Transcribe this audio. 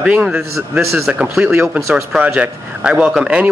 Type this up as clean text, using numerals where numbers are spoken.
Being that this is a completely open source project, I welcome any.